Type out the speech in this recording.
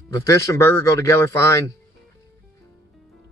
The fish and burger go together fine.